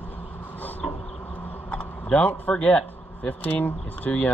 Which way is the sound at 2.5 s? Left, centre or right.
Left.